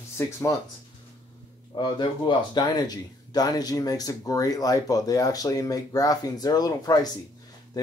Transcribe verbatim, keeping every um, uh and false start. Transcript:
Six months. Uh, there, who else? Dinogy. Dinogy makes a great LiPo. They actually make graphenes. They're a little pricey. They